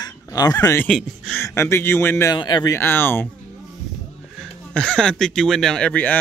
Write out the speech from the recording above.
All right. I think you went down every aisle. I think you went down every aisle.